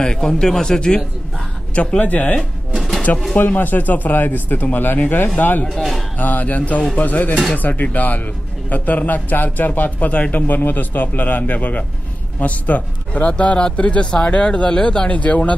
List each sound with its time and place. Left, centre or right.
0.0 s speech: centre
1.8 s a man's voice: left
3.3 s a man's voice: left
5.8 s a man's voice: centre
6.1 s a man's voice: left
10.4 s a man's voice: left
15.0 s speech: left